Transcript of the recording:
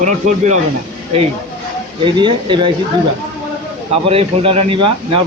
কোনো ঠোঁট বের হবে না। এই এই দিয়ে এই ব্যাগ দিবা, তারপরে এই ফোল্ডারটা নিবা, নেওয়ার।